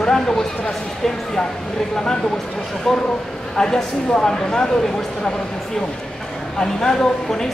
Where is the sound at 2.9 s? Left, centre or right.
Centre.